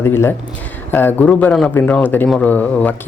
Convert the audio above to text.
பதிவில் குருபரன் அப்படின்றவங்களுக்கு தெரியுமா, ஒரு வக்கீல்.